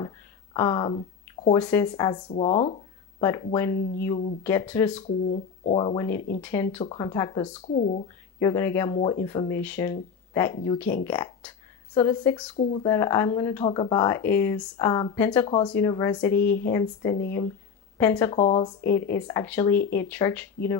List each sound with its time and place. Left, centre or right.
0.0 s a sound: centre
2.2 s speech: centre
6.1 s speech: left
6.4 s speech: centre; by 8.0 s left
8.4 s speech: centre